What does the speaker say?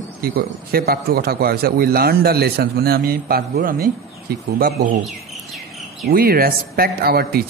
কি সেই পাঠটোৰ কথা কোৱা হৈছে। We learn the lessons মানে আমি পাঠবোৰ আমি শিকোঁ বা পঢ়োঁ। We respect our teacher.